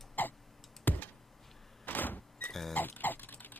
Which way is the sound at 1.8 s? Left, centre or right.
Left.